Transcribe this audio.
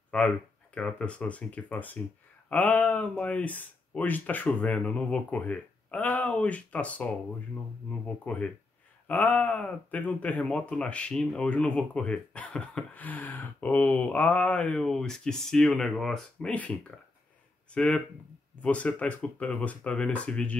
Sabe? Aquela pessoa assim que fala assim: ah, mas hoje tá chovendo, não vou correr. Ah, hoje tá sol, hoje não vou correr. Ah, teve um terremoto na China, hoje não vou correr. Ou, ah, eu esqueci o negócio. Mas enfim, cara. Você tá escutando, você tá vendo esse vídeo.